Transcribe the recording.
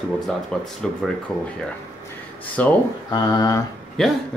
What's that, but look very cool here. So yeah.